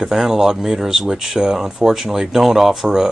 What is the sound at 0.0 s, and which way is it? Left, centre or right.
Speech, centre.